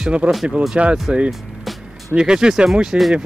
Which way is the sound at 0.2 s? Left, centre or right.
Right.